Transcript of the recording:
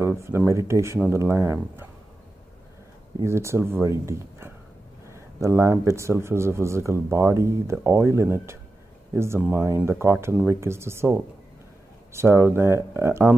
The meditation on the lamp is itself very deep. The lamp itself is a physical body, the oil in it is the mind, the cotton wick is the soul. So the